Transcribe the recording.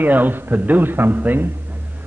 Else to do something.